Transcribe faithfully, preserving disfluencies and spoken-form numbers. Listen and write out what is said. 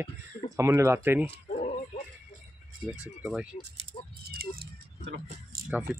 हम उन्हें लाते नहीं। देख सकते हो भाई, चलो काफ़ी।